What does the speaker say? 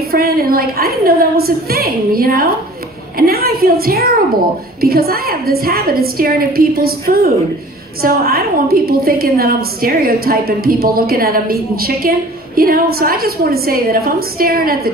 Friend, and like, I didn't know that was a thing, you know? And now I feel terrible because I have this habit of staring at people's food. So I don't want people thinking that I'm stereotyping people looking at them eating chicken, you know? So I just want to say that if I'm staring at the